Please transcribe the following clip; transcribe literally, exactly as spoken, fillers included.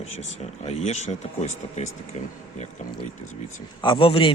Щас я- А є ще такої статистики, як там вийти звідси? А во время.